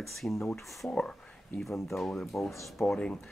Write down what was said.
Note 4, even though they're both sporting